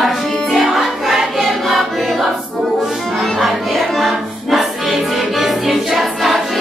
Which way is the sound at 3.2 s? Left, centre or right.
Centre.